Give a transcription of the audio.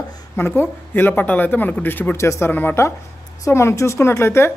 మనకు ఇళ్ల పట్టాలు అయితే మనకు డిస్ట్రిబ్యూట్ చేస్తారనమాట. సో మనం చూసుకున్నట్లయితే.